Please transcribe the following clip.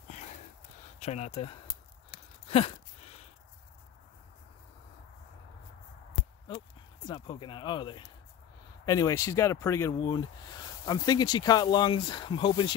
Try not to. Oh, it's not poking out. Oh, there. Anyway, she's got a pretty good wound. I'm thinking she caught lungs. I'm hoping she